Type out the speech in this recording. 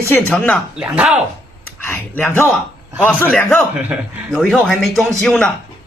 现成的。两套。哎，两套啊？哦，是两套，有一套还没装修呢。